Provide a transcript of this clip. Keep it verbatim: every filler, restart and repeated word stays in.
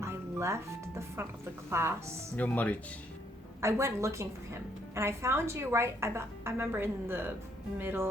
I left the front of the class. よんまるいち。 I went looking for him, and I found you right. I, I remember in the middle.